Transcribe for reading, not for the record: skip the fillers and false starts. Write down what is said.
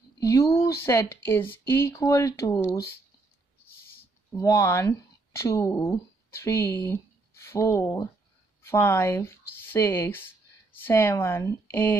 U set is equal to 1, 2, 3, 4, 5, 6, 7, 8.